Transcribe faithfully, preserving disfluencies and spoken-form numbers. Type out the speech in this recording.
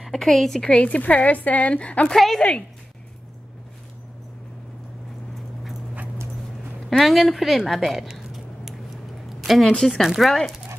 A crazy, crazy person. I'm crazy! And I'm gonna put it in my bed. And then she's gonna throw it.